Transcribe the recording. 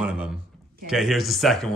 One of them. Okay, here's the second one.